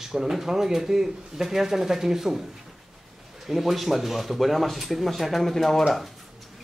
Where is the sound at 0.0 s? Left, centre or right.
Centre.